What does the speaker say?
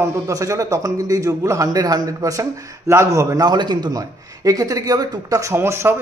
অন্তর্দশা চলে, তখন কিন্তু এই যোগগুলো 100% লাগু হবে, না হলে কিন্তু নয়। এক্ষেত্রে কী হবে, টুকটাক সমস্যা হবে।